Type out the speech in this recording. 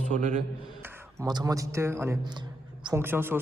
Soruları, matematikte hani fonksiyon sorusu.